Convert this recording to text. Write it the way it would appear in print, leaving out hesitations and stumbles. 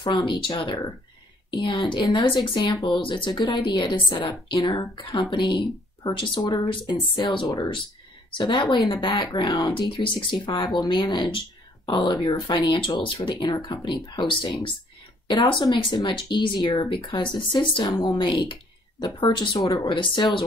From each other. And in those examples, it's a good idea to set up intercompany purchase orders and sales orders. So that way in the background, D365 will manage all of your financials for the intercompany postings. It also makes it much easier because the system will make the purchase order or the sales